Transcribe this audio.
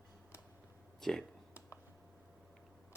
7